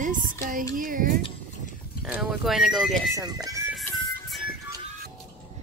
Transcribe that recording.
This guy here. And we're going to go get some breakfast.